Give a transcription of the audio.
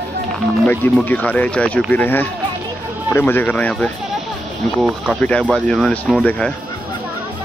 Maggi मुग्गी खा रहे हैं, चाय चुय पी रहे हैं, बड़े मज़े कर रहे हैं यहाँ पे। इनको काफ़ी टाइम बाद इन्होंने स्नो देखा है।